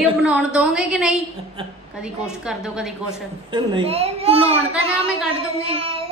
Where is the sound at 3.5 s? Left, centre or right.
Centre.